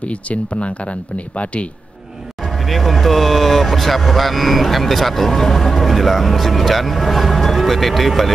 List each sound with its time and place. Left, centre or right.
0.0 s speech: left
2.4 s speech: centre